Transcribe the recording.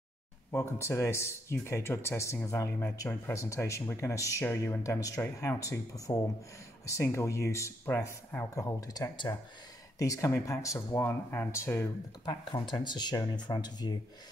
Welcome to this UK Drug Testing and ValuMed joint presentation. We're going to show you and demonstrate how to perform a single-use breath alcohol detector. These come in packs of 1 and 2. The pack contents are shown in front of you.